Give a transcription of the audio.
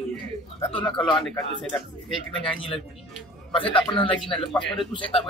Tak tahu lah kalau anda kata saya kena nyanyi lagu ni. Sebab saya tak pernah lagi nak lepas pada tu, saya tak.